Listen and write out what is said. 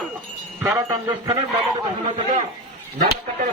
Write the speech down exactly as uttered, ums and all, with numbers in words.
పోరాటం చేస్తూనే మొదటి బహుమతిగా నెలకట్టల.